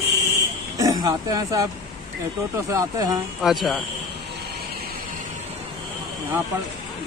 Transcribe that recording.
आते हैं साहब, ऑटो से आते हैं। अच्छा। यहाँ पर।